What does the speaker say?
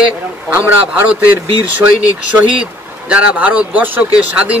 আমরা ভারতের বীর সৈনিক শহীদ যারা ভারতবর্ষকে স্বাধীন।